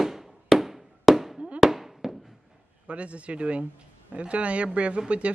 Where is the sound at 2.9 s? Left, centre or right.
Right.